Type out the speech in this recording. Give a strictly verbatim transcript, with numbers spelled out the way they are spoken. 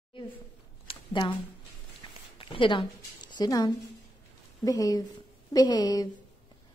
Down. Sit down. Sit down. Behave. Behave.